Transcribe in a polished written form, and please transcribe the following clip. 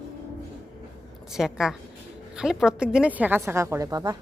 ছেঁকা খালি প্রত্যেক দিনে ছেঁকা ছেঁকা করে বাবা।